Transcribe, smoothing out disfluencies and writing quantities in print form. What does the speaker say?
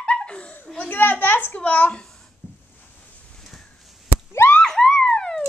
Look at that basketball. Yahoo!